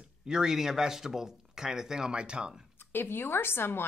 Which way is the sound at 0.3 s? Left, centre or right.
Centre.